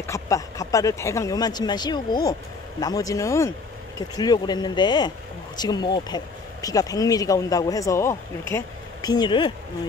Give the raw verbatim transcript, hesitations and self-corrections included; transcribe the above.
갑바, 갑바를 대강 요만큼만 씌우고 나머지는 이렇게 두려고 그랬는데 지금 뭐 백, 비가 백 밀리미터가 온다고 해서 이렇게 비닐을 어,